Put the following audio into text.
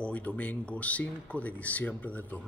Hoy domingo 5 de diciembre del